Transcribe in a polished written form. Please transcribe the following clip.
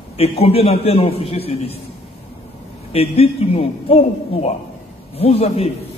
Et combien d'antennes ont affiché ces listes? Et dites-nous pourquoi vous avez